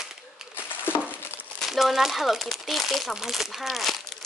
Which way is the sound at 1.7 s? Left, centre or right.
Centre.